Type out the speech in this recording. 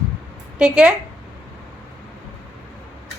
ठीक आहे.